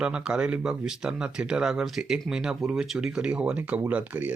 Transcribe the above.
કારેલીબાગ વિસ્તારના થિયેટર આગળથી એક મહિના પૂર્વે ચોરી કરી હોવાની કબૂલાત કરી હતી.